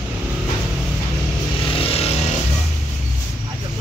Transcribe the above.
(no speech)